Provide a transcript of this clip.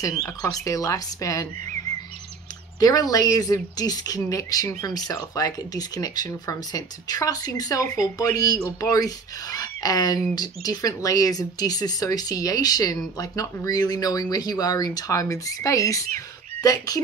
Across their lifespan, there are layers of disconnection from self, like a disconnection from sense of trust in self or body or both, and different layers of disassociation, like not really knowing where you are in time and space, that can